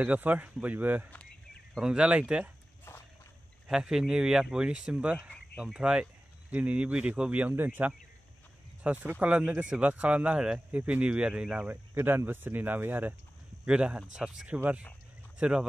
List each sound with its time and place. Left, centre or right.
0.0 s speech: right
1.8 s speech: centre
2.9 s a sound: left
3.6 s speech: centre
11.7 s speech: right
13.7 s speech: centre